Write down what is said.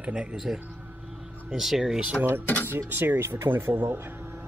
Connected to in series. You want it series for 24 volt.